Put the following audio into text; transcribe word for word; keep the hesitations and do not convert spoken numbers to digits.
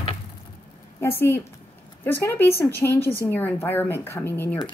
Yeah, see, there's gonna be some changes in your environment coming in. Your